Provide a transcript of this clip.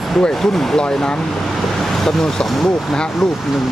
ด้วยทุ่นลอยน้ำ จำนวน2ลูกนะฮะลูกหนึ่ง